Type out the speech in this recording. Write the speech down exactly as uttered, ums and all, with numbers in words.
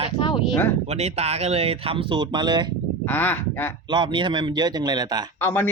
จะเข้าอีก ฮะ วันนี้ตาก็เลยทำสูตรมาเลย อ่าอ่ะ รอบนี้ทำไมมันเยอะจังเลยล่ะตา เอามัน